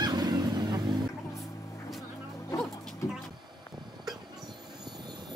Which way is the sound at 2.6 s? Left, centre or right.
Centre.